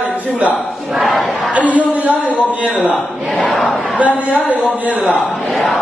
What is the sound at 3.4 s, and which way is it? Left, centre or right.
Battle cry, centre.